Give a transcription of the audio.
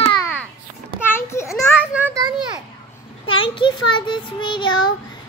Thank you. No, it's not done yet. Thank you for this video.